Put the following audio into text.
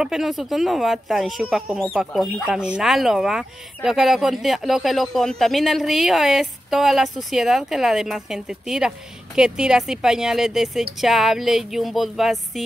Pero nosotros no va tan chuca como para contaminarlo, ¿va? Lo que lo contamina el río es toda la suciedad que la demás gente tira, que tira así pañales desechables, yumbos vacíos.